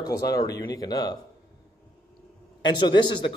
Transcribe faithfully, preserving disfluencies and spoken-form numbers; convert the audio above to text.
Not already unique enough. And so this is the